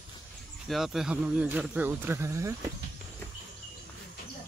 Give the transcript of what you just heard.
यहाँ पे हम लोग ये घर पे उतर रहे हैं।